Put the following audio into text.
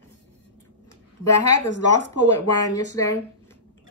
But I had this Lost Poet wine yesterday.